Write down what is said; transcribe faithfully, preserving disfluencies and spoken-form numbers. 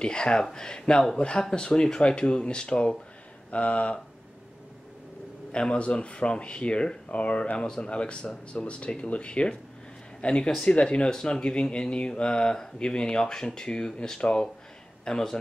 Have. Now what happens when you try to install uh, Amazon from here or Amazon Alexa? So let's take a look here, and you can see that you know it's not giving any uh, giving any option to install Amazon.